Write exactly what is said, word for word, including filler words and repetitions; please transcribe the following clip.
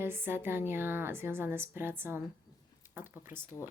Zadania związane z pracą od po prostu.